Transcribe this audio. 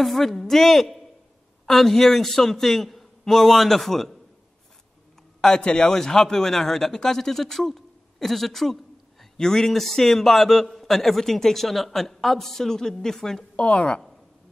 Every day I'm hearing something more wonderful. I tell you, I was happy when I heard that because it is a truth. It is a truth. You're reading the same Bible and everything takes on an absolutely different aura.